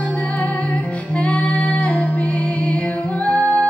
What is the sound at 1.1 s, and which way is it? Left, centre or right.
Music, left.